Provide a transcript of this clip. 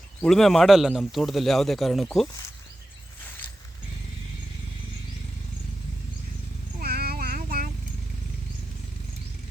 ಉಳುಮೆ ಮಾಡಲ್ಲ ನಮ್ಮ ತೋಟದಲ್ಲಿ ಯಾವುದೇ ಕಾರಣಕ್ಕೂ.